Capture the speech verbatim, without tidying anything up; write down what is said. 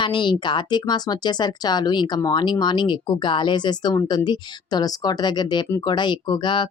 కానీ ఈ కార్తీక మాసం వచ్చేసరికి చాలు ఇంకా మార్నింగ్ మార్నింగ్ ఎక్కువ గాలేసేస్తూ ఉంటుంది. తులసి కోట దగ్గర దీపం కూడా ఎక్కువగా.